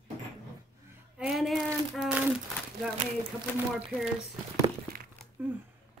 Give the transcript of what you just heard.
And then got me a couple more pairs.